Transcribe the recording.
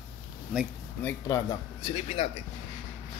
Nike product. Silipin natin.